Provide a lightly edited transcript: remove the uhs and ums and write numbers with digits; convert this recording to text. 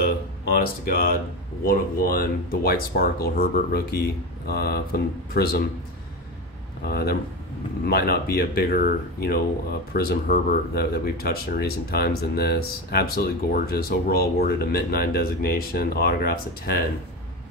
Honest to God, one of one, the White Sparkle Herbert rookie from Prizm. There might not be a bigger, Prizm Herbert that we've touched in recent times than this. Absolutely gorgeous. Overall awarded a Mint 9 designation, autographs a 10.